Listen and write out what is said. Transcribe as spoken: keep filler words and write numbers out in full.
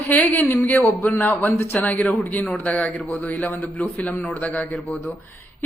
ಹೇಗೆ ನಿಮ್ಗೆ ಒಬ್ಬರನ್ನ ಒಂದು ಚೆನ್ನಾಗಿರೋ ಹುಡುಗಿ ನೋಡಿದಾಗ ಆಗಿರ್ಬೋದು, ಇಲ್ಲ ಒಂದು ಬ್ಲೂ ಫಿಲಮ್ ನೋಡಿದಾಗ ಆಗಿರ್ಬೋದು.